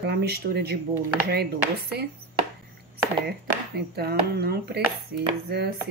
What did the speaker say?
A mistura de bolo já é doce, certo? Então, não precisa se